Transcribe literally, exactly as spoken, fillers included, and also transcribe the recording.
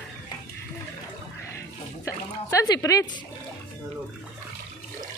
Sa- Saan si Fritz?